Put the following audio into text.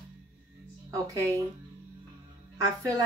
Okay? I feel